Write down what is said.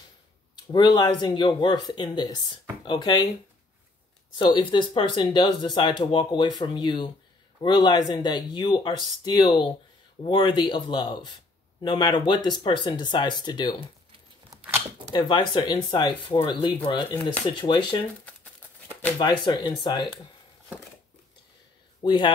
Realizing your worth in this, okay? So if this person does decide to walk away from you, realizing that you are still worthy of love, no matter what this person decides to do. Advice or insight for Libra in this situation. Advice or insight. We have